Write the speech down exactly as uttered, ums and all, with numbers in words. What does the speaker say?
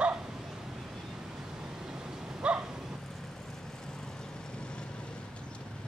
(no speech)